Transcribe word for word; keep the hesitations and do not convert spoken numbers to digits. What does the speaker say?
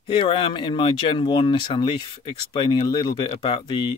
Here I am in my Gen one Nissan Leaf explaining a little bit about the